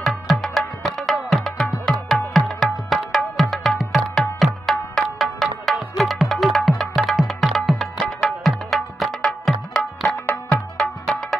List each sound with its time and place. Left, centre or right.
0.0 s music: centre
9.5 s tabla: centre
10.2 s music: left
10.8 s music: centre